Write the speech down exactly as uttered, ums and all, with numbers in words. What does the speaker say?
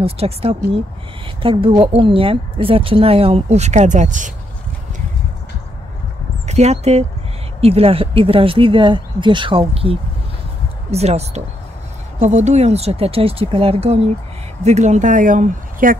Minus trzech stopni, tak było u mnie, zaczynają uszkadzać kwiaty i, i wrażliwe wierzchołki wzrostu, powodując, że te części pelargonii wyglądają jak